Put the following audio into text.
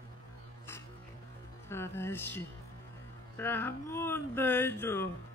자, 다시. 자, 한 번 더 해줘.